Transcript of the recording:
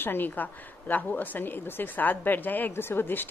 शनि का, राहु और शनि एक दूसरे के साथ बैठ जाए या एक दूसरे को दृष्टि।